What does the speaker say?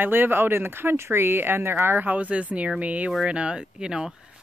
I live out in the country and there are houses near me. We're in a, you know,